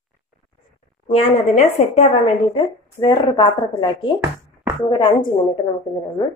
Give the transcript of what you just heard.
ഞാനതിനെ സെറ്റാവാൻ വേണ്ടിയിട്ട് വേറൊരു പാത്രത്തിലാക്കി. നമുക്കൊരു 5 മിനിറ്റ് നമുക്കിതിനൊന്ന്.